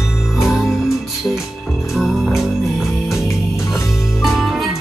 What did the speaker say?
One trick pony.